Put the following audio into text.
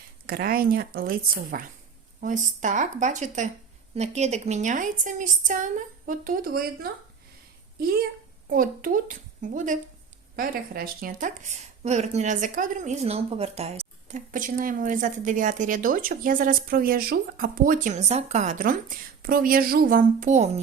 Крайня лицьова. Ось так, бачите, накидик міняється місцями, отут видно. І отут буде перехрещення. Так, виворотній раз за кадром і знову повертаюся. Так, починаємо в'язати дев'ятий рядочок. Я зараз пров'яжу, а потім за кадром пров'яжу вам повністю.